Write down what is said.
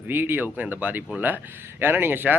வீடியோவுக்கும் எந்த பாதிப்பும் இல்லை. ஏன்னா நீங்கள் ஷேர்